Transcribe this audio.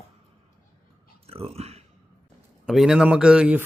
അപ്പോൾ ഇനി നമുക്ക് ഈ